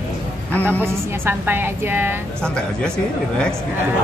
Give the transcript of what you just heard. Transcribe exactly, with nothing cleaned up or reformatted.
Atau posisinya santai aja? Santai aja sih, relax gitu.